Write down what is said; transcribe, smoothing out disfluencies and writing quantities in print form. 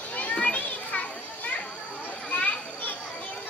ನೋಡಿ.